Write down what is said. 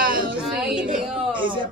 Ay, Dios.